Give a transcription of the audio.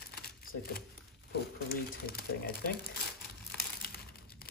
It's like a potpourri type thing, I think.